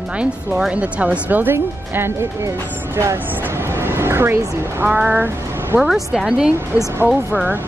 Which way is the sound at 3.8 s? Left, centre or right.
Right.